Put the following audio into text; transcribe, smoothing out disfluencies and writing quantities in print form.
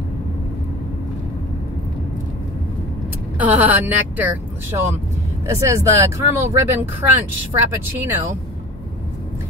Nectar. Let's show them. This is the Caramel Ribbon Crunch Frappuccino.